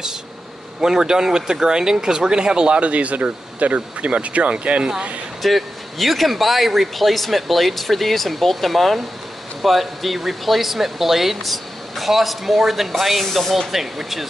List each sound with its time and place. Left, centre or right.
0.7 s speech: right
2.8 s speech: right
5.4 s speech: centre